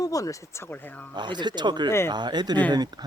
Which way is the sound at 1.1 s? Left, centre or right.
Right.